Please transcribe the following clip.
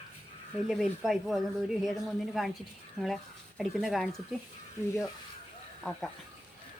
വലിയ വലിപ്പമായി പോകും. അതുകൊണ്ട് ഒരു ഏതെങ്കിലും ഒന്നിന് കാണിച്ചിട്ട് നിങ്ങളെ അടിക്കുന്ന കാണിച്ചിട്ട് വീഡിയോ ആക്കാം.